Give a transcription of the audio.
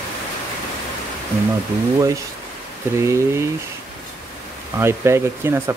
Uma, duas, três. Aí pega aqui nessa